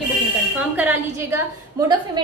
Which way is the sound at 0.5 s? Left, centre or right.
Centre.